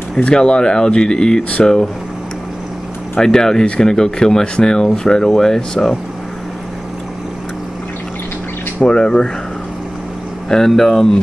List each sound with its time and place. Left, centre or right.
0.2 s speech: left
3.2 s speech: centre
3.6 s speech: left
8.8 s speech: centre
10.5 s speech: left